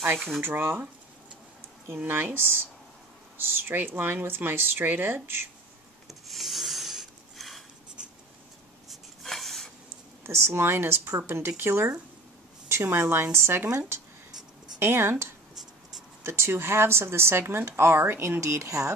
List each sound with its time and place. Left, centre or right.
0.4 s speech: right
2.0 s speech: right
6.2 s rub: centre
9.2 s a sound: centre
10.2 s a woman's voice: right
14.8 s a woman's voice: right
18.4 s speech: right